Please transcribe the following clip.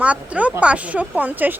মাত্র 550।